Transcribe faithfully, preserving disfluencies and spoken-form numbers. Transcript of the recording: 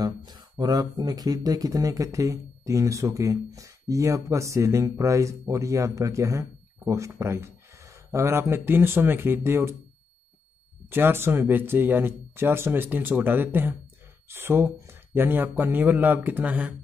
और आपने खरीदे कितने के थे? तीन सौ के। ये आपका सेलिंग प्राइस और ये आपका क्या है? Cost price. अगर आपने तीन सौ में खरीदे और चार सौ में बेचे, यानी चार सौ में से तीन सौ घटा देते हैं सौ, यानी आपका निव्वल लाभ कितना है?